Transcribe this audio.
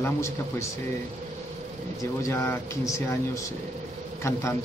La música, pues llevo ya 15 años cantando.